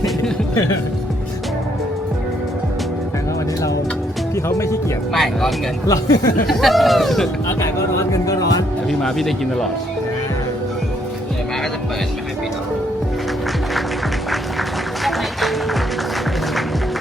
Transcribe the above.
แต่ว่าวันนี้เราพี่เขาไม่ขี้เกียจ ไม่ร้อนเงิน อากาศก็ร้อนเงินก็ร้อน แต่พี่มาพี่ได้กินตลอด เหนื่อยมาก็จะเปิดไม่ค่อยปิดหรอก